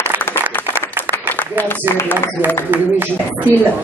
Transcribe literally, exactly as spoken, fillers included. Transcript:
Grazie, grazie a tutti amici. Still.